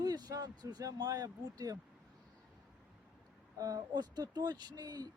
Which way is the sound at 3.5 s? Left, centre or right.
Right.